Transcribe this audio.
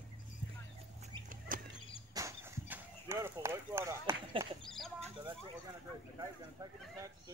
Beautiful, Luke. Well done. So that's what we're going to do, okay? We're going to take it in turns and do.